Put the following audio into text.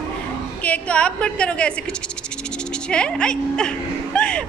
Cake तो आप cut करोगे ऐसे कुछ कुछ कुछ कुछ कुछ है। आई।